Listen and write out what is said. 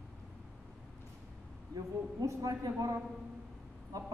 E eu vou mostrar aqui agora na